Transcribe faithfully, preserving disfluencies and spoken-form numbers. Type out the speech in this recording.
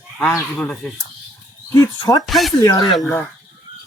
হ্যাঁ, জীবনটা শেষ। কি শর্ট খাইছিলি? আরে আল্লাহ।